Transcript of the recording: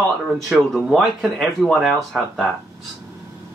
Partner and children. Why can everyone else have that?